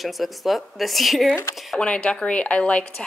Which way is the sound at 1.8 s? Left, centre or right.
Left.